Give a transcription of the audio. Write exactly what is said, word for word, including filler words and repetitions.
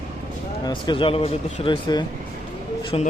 আজকে ঝালকাঠির উদ্দেশ্যে রয়েছে সুন্দর।